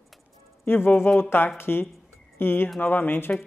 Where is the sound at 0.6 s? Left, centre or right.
Left.